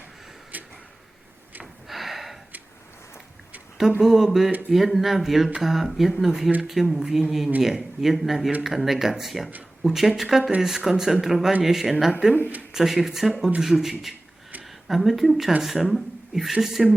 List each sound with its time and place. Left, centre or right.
0.5 s a sound: right
1.9 s gasp: centre
4.0 s speech: centre